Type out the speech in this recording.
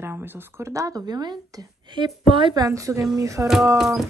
Mi sono scordato ovviamente. E poi penso che mi farò.